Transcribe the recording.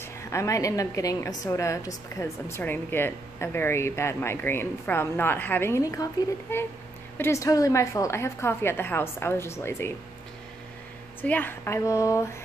I might end up getting a soda just because I'm starting to get a very bad migraine from not having any coffee today, which is totally my fault. I have coffee at the house. I was just lazy. So yeah, I will